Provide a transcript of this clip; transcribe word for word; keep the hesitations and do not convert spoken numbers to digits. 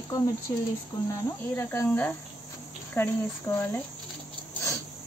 ఎక్కువ మిర్చీలు తీసుకున్నాను. ఈ రకంగా కడిగేసుకోవాలి.